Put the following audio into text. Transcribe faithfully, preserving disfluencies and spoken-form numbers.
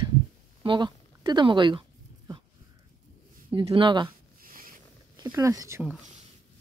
먹어. 뜯어 먹어 이거. 어. 누나가 케클라스 준 거.